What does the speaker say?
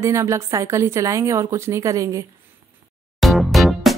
दिन अब लग साइकिल ही चलाएंगे और कुछ नहीं करेंगे।